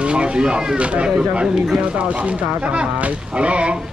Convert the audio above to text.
袋香菇明天要到兴达港来。 Hello。